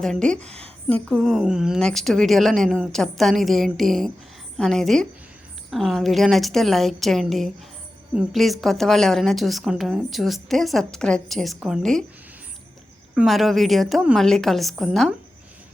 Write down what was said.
కాదండి, నీకు నెక్స్ట్ వీడియోలో నేను చెప్తాను ఇది ఏంటి అనేది. వీడియో నచ్చితే లైక్ చేయండి ప్లీజ్. కొత్త వాళ్ళు ఎవరైనా చూస్తే సబ్స్క్రైబ్ చేసుకోండి. మరో వీడియోతో మళ్ళీ కలుసుకుందాం.